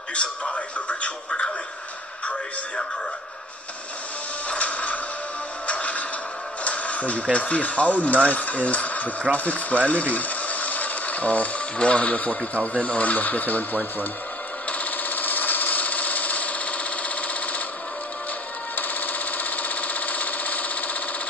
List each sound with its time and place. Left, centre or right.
0.1 s a man's voice: left
4.5 s music: left
7.3 s speech: left
14.7 s jackhammer: left
18.8 s a sound: left